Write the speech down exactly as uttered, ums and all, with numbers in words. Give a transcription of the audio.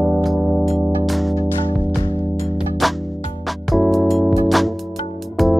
(no speech)